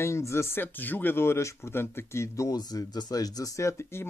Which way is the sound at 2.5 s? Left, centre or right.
Left.